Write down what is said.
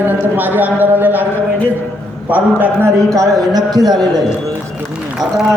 नंतर माझ्या आमदाराला लाडक्या बहिणीत पाडून टाकणार ही काळ हे नक्की झालेलं आहे. आता.